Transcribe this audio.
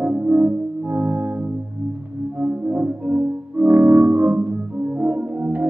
(no speech)